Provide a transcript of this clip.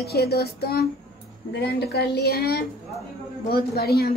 देखिए दोस्तों, ग्राइंड कर लिए हैं, बहुत बढ़िया।